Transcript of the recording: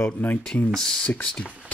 About 1962.